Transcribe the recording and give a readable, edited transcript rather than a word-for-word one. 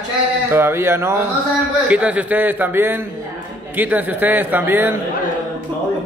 Todavía no. Quítense ustedes también. Quítense ustedes también.